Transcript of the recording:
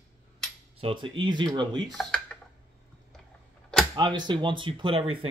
So it's an easy release. Obviously, once you put everything